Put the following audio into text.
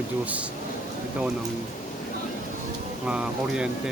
Produce ito ng kuryente.